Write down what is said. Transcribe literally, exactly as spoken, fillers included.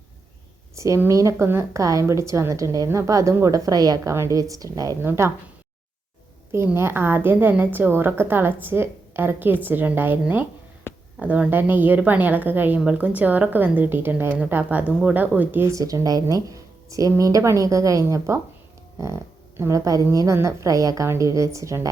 ചെമ്മീനൊക്കെ ഒന്ന് കായം പിടിച്ച് വന്നിട്ടുണ്ടായിരുന്നു. അപ്പോൾ അതും കൂടെ ഫ്രൈ ആക്കാൻ വേണ്ടി വെച്ചിട്ടുണ്ടായിരുന്നു കേട്ടോ. പിന്നെ ആദ്യം തന്നെ ചോറൊക്കെ തിളച്ച് ഇറക്കി വെച്ചിട്ടുണ്ടായിരുന്നേ. അതുകൊണ്ട് തന്നെ ഈ ഒരു പണികളൊക്കെ കഴിയുമ്പോഴേക്കും ചോറൊക്കെ വെന്ത് കിട്ടിയിട്ടുണ്ടായിരുന്നു കേട്ടോ. അപ്പോൾ അതും കൂടെ ഊറ്റി വെച്ചിട്ടുണ്ടായിരുന്നേ. ചെമ്മീന്റെ പണിയൊക്കെ കഴിഞ്ഞപ്പോൾ നമ്മൾ പരിഞ്ഞീനൊന്ന് ഫ്രൈ ആക്കാൻ വേണ്ടി വെച്ചിട്ടുണ്ടായിരുന്നു.